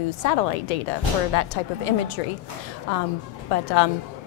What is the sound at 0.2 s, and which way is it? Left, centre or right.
A woman's voice, left.